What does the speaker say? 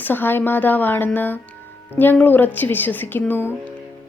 സഹായമാതാവാണെന്ന് ഞങ്ങൾ ഉറച്ചു വിശ്വസിക്കുന്നു.